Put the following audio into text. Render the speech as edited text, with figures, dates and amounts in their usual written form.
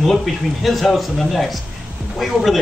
Look between his house and the next, way over there.